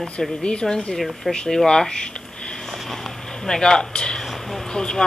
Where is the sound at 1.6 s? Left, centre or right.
Centre.